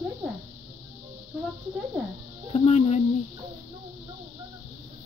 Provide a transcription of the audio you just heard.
Dada. Go up to Dada. Come on, honey.